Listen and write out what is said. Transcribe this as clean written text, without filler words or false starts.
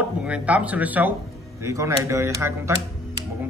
1800 series 6 thì con này đời hai công tắc, một công.